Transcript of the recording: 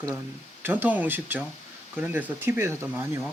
그런 전통 의식죠. 그런 데서 TV에서도 많이.